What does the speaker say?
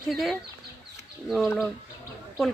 থেকে হলো।